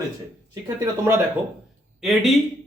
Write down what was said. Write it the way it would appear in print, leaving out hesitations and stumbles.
রয়েছে। শিক্ষার্থীরা, তোমরা দেখো, এডি।